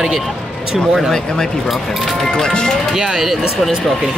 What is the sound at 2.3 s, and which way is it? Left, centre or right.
Speech, left.